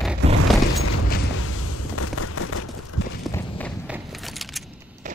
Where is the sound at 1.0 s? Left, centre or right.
Left.